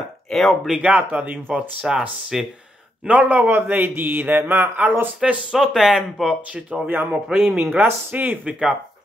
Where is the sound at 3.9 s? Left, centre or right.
Right.